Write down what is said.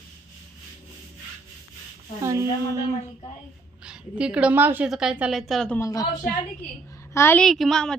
आणि तिकडं मावशीचं काय चालायचं, चला तुम्हाला दाखवतो. आली की. आली की मामा.